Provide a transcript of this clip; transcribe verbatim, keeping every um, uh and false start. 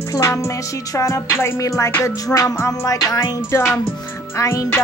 Plum, and she tryna play me like a drum. I'm like, I ain't dumb. I ain't dumb.